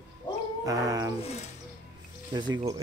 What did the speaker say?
Les digo,